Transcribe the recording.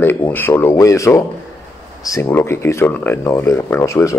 Un solo hueso, símbolo que Cristo no le los huesos.